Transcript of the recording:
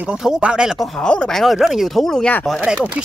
Con thú. Wow, đây là con hổ nè bạn ơi, rất là nhiều thú luôn nha. Rồi ở đây có một chiếc.